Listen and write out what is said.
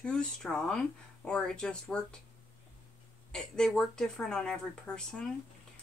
Too strong, or it just worked. They work different on every person.